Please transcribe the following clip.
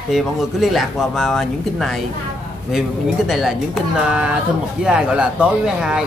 Thì mọi người cứ liên lạc vào những kênh này. Thì những kênh này là những kênh thân mật với ai, gọi là tối với hai.